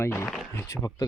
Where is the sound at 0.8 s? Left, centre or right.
Left.